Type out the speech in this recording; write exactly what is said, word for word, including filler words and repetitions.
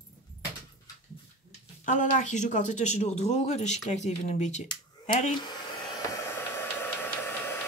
Alle laagjes doe ik altijd tussendoor drogen, dus je krijgt even een beetje herrie.